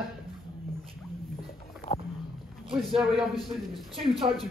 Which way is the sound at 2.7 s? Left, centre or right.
Centre.